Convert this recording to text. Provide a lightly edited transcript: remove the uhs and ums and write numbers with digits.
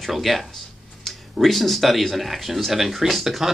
Natural gas. Recent studies and actions have increased the